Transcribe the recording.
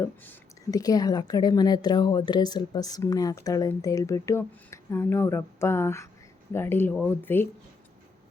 ಅದಕ್ಕೆ ಆ ಕಡೆ ಮನೆ ಹತ್ರ ಹೋದರೆ ಸ್ವಲ್ಪ ಸುಮ್ಮನೆ ಆಗ್ತಾಳೆ ಅಂತ ಹೇಳ್ಬಿಟ್ಟು ನಾನು ಅವರಪ್ಪ ಗಾಡೀಲಿ ಹೋದ್ವಿ.